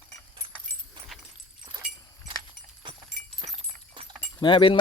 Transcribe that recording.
มาเบน.